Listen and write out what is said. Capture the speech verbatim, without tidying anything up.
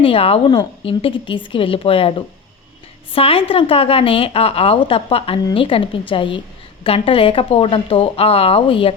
ఆవును ఇంటికి తీసుకువెళ్ళిపోయాడు. సాయంత్రం కాగానే ఆ ఆవు తప్ప అన్నీ కనిపించాయి. గంట లేకపోవడంతో ఆ ఆవు.